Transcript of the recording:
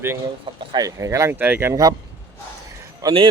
เบียงครับตะไคร่ให้กำลังใจกันครับ วันนี้